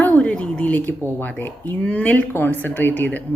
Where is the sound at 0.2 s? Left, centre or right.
Centre.